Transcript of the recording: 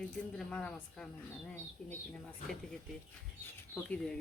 একদিন ধরে মারা মাছ খাওয়ানো না, কিনে কিনে মাছ খেতে খেতে ফকির হয়ে।